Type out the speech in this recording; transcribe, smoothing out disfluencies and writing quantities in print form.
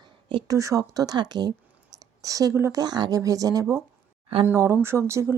একটু শক্ত থাকে সেগুলোকে আগে ভেজে নেব, আর নরম সবজিগুলো।